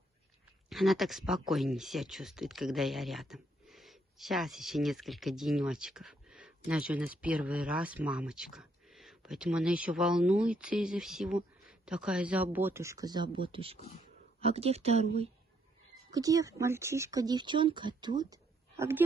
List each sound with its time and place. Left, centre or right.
0.7 s speech: centre; by 15.0 s right
16.1 s speech: centre